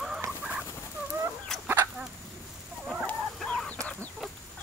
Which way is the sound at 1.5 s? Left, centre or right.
Centre.